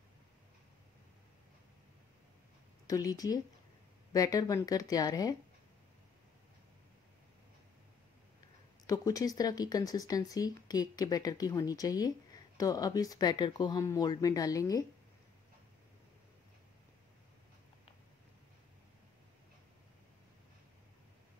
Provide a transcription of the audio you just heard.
तो लीजिए, बैटर बनकर तैयार है। तो कुछ इस तरह की कंसिस्टेंसी केक के बैटर की होनी चाहिए। तो अब इस बैटर को हम मोल्ड में डालेंगे।